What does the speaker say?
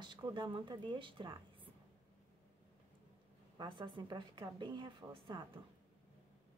Da manta de strass. Faço assim pra ficar bem reforçado.